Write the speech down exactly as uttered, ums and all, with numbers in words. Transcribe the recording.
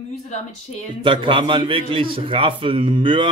Gemüse damit schälen. Da kann man wirklich raffeln, Möhren.